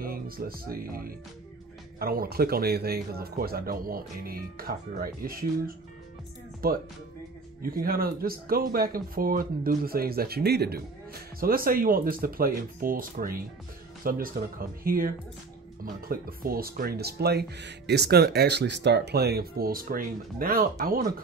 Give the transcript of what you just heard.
Let's see. I don't want to click on anything because of course I don't want any copyright issues, but you can kind of just go back and forth and do the things that you need to do. So let's say you want this to play in full screen. So I'm just going to come here. I'm going to click the full screen display. It's going to actually start playing in full screen. Now I want to